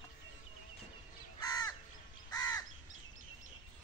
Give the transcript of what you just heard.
(no speech)